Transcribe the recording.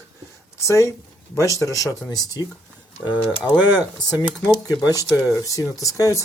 Цей, бачите, розшатаний стік. Але самі кнопки, бачите, всі натискаються.